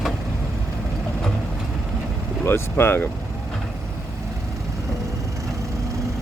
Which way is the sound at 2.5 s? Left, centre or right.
Left.